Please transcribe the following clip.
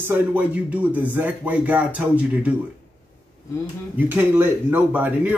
Certain way, you do it the exact way God told you to do it. Mm-hmm. You can't let nobody. And